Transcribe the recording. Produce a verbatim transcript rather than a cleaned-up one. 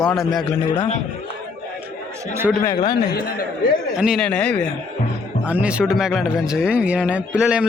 బాగున్నాయి మేకలన్నీ కూడా. సూటి మేకలా అన్ని? అన్నీ ఈయననే ఇవి? అన్ని సూటి మేకలు అంటే ఫ్రెండ్స్ ఇవి ఈయననే. పిల్లలు ఏం?